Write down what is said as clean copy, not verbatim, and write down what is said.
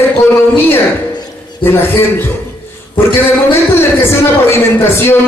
Economía de la gente. Porque en el momento en el que sea una pavimentación,